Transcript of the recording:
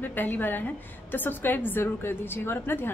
पे पहली बार आए हैं तो सब्सक्राइब ज़रूर कर दीजिएगा और अपना ध्यान।